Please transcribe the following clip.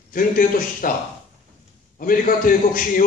前提としてきたアメリカ帝国主義。